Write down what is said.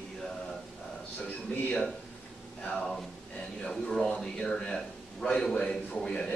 social media. And you know, we were on the internet right away before we had